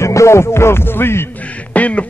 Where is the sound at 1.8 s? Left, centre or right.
Left.